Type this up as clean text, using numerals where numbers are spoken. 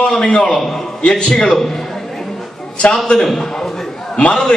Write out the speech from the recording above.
ഇങ്ങോളം യക്ഷികളും ചാത്തനും മറുത.